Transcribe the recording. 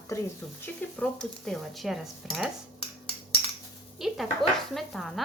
Три зубчики пропустила через прес. І також сметана.